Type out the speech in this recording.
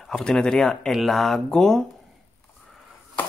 Από την εταιρεία Elago.